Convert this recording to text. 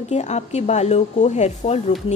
कि आपके बालों को हेयर फॉल रोकने।